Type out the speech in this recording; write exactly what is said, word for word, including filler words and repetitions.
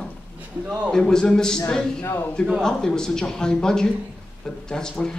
No. It was a mistake to go no, no. out there with such a high budget, but that's what happened.